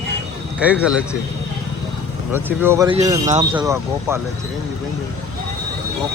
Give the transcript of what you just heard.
કઈ છે લચ્છી? લચ્છી પીવા ભરી ગઈ. નામ છે તો આ ગોપાલ લચ્છી. કઈ ગયું?